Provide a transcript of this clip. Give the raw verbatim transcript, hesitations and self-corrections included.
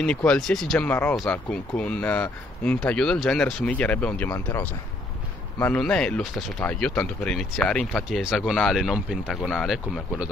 Quindi qualsiasi gemma rosa con, con uh, un taglio del genere somiglierebbe a un diamante rosa. Ma non è lo stesso taglio, tanto per iniziare, infatti è esagonale, non pentagonale, come quello.